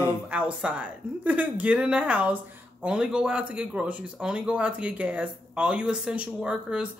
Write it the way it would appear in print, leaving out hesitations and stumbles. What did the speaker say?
Outside. Get in the house. Only go out to get groceries. Only go out to get gas. All you essential workers.